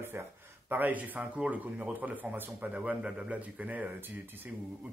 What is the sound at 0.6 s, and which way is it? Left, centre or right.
A man's voice, right.